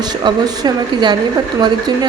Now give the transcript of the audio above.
অবশ্যই আমাকে জানিও, বা তোমাদের জন্য।